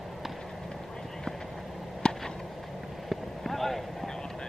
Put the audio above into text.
Oh, wow.